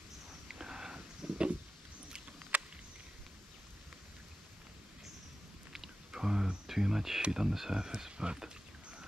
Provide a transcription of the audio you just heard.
Probably too much shit on the surface, but.